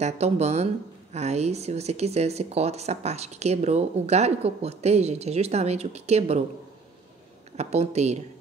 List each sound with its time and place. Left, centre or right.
0.0 s speech: right
7.5 s speech: right